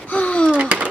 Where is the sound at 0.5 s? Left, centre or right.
Right.